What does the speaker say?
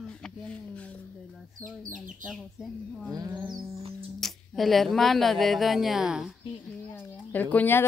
Vienen el de la Zoila, donde está José. El hermano de doña, el cuñado.